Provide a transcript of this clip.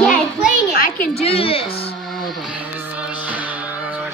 Yeah, playing it. I can do this.